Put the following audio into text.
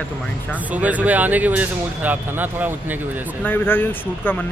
तो माइंड शांत हो गया, रिलैक्स हो सुबह सुबह आने गया। की वजह से मूड ख़राब था ना, थोड़ा उठने की वजह से। उठना ही भी था कि शूट का मन।